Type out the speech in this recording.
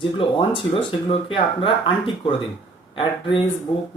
যেগুলো অন ছিল সেগুলোকে আপনারা আনটিক করে দিন। Address book.